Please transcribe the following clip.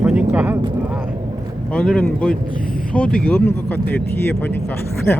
보니까 오늘은 뭐 소득이 없는 것 같아요. 뒤에 보니까 그냥.